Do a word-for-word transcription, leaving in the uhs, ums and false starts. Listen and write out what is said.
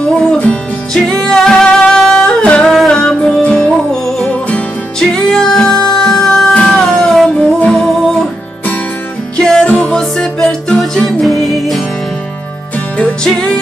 Te amo, te amo. Quero você perto de mim. Eu te